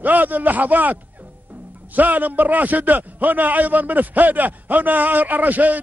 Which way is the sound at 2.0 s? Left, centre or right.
Right.